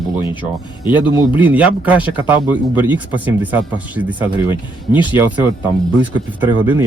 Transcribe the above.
Було нічого. І я думаю, блін, я б краще катав би Uber X по 70, по 60 гривень, ніж я оце от там близько 1,5 години.